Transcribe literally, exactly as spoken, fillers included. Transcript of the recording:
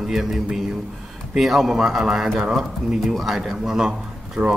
D M menu ပြီးရင်အောက်မှာ L I ကကြတော့ menu item ပေါ့နော်။ Draw.